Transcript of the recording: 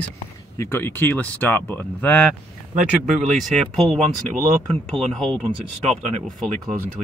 You've got your keyless start button there. Electric boot release here, pull once and it will open, pull and hold once it's stopped, and it will fully close until